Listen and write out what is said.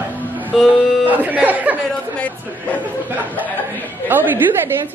Boo, tomato, tomato, tomato. Obi, do that dance.